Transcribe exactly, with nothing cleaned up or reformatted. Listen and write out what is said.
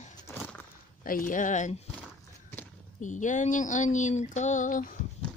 Ayan. Ayan yung onion ko.